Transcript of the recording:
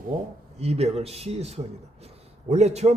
200을 시선이다. 원래 처음.